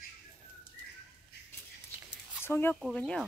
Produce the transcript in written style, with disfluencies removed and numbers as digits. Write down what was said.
송엽국은요.